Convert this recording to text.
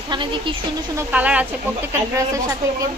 এখানে যে কি সুন্দর সুন্দর কালার আছে প্রত্যেকটা ড্রেসের সাথে কিন্তু।